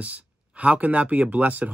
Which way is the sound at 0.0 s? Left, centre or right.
Right.